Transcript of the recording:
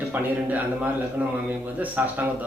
12 அந்த மாதிரி லக்னம் அமையும் போது சாஷ்டாங்க.